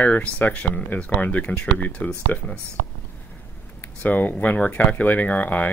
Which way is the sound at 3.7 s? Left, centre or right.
Left.